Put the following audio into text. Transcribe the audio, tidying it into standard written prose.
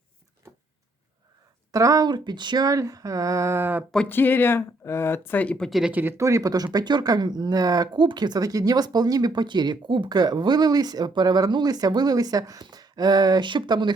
Траур, печаль, потеря, це і потеря території, тому що п'ятерка кубків — це такі невосполнимі потери. Кубки вилились, перевернулися, вилилися, щоб там у них.